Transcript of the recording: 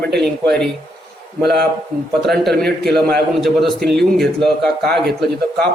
Inquiry. मला पत्राने terminate केलं, माझ्याकडून जबरदस्तीने लिहून घेतलं का, का घेतलं, जिथं का?